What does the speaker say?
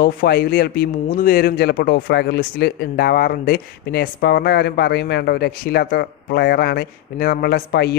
Top 5-ൽ ചിലപ്പോൾ ഈ 3 പേരും ചിലപ്പോൾ ടോപ്പ് ഫ്രാഗർ ലിസ്റ്റിൽ ഉണ്ടാവാറുണ്ട്. പിന്നെ എസ് പവറിന്റെ കാര്യം പറയും വേണ്ട, ഒരു രക്ഷയില്ലാത്ത പ്ലെയറാണ്. പിന്നെ നമ്മളുടെ സ്പൈ.